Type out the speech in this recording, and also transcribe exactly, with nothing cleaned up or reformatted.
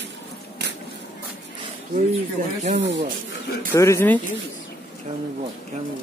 To'rt yuzdan kami bor. To'rt yuz ming? Kami bor, kami.